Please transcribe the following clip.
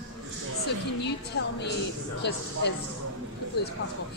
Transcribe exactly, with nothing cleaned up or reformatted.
So can you tell me, just as quickly as possible,